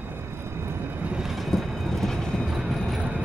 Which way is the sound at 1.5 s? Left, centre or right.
Centre.